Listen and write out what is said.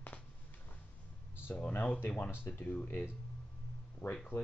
So now what they want us to do is right click.